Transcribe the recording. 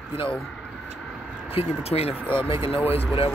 You know, peeking between, making noise, whatever.